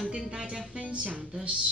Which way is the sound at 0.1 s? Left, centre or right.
Centre.